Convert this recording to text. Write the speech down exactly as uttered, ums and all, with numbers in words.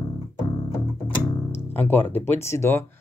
Agora, depois desse dó,